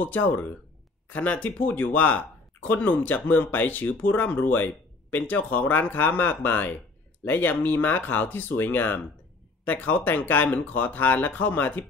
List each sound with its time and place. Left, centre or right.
0.0 s speech: left